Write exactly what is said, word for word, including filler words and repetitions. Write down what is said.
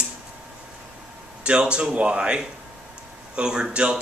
Delta y over delta.